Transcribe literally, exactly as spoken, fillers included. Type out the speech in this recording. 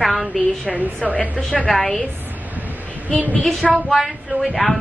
Foundation. So, ito siya, guys. Hindi siya one fluid ounce.